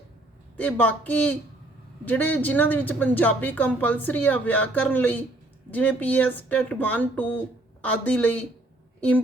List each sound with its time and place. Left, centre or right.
0.5 s a woman's voice: centre